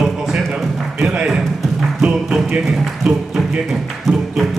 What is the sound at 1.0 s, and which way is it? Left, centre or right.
Music, centre.